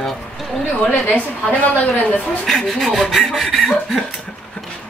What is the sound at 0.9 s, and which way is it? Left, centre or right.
Speech, left.